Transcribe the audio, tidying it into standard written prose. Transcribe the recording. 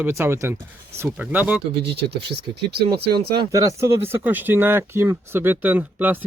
Sobie cały ten słupek na bok. Tu widzicie te wszystkie klipsy mocujące. Teraz co do wysokości, na jakim sobie ten plastik